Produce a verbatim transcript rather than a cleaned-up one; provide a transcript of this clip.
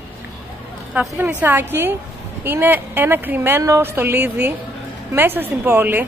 Αυτό το νησάκι είναι ένα κρυμμένο στολίδι μέσα στην πόλη.